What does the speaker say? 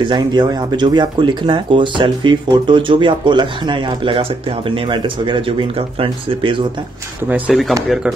Design दिया हुआ है। यहाँ पे जो भी आपको लिखना है, को सेल्फी, फोटो जो भी आपको लगाना है यहाँ पे लगा सकते हैं। यहाँ पे नेम, एड्रेस वगैरह जो भी इनका फ्रंट से पेज होता है, तो मैं इससे भी कंपेयर करता।